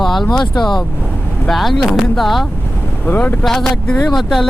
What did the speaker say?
Almost ಬ್ಯಾಂಗ್ಳೂರಿಂದ road cross ಆಗ್ತೀವಿ, ಮತ್ತೆ.